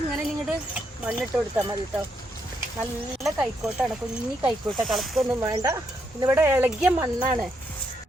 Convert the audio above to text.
ഇങ്ങനെ നിങ്ങോട്ട് മണ്ണിട്ട് കൊടുത്താൽ മതി കേട്ടോ. നല്ല കൈക്കോട്ടാണ്, കുഞ്ഞി കൈക്കോട്ട, കളക്കൊന്നും വേണ്ട. ഇന്നിവിടെ ഇളകിയ മണ്ണാണ്.